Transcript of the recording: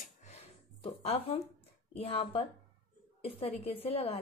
तो अब हम यहाँ पर इस तरीके से लगा।